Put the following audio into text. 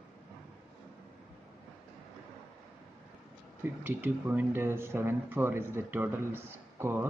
52.74 is the total score.